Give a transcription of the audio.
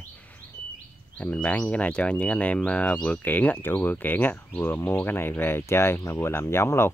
Thì mình bán những cái này cho những anh em vừa kiển á, chủ vừa kiển á, vừa mua cái này về chơi mà vừa làm giống luôn.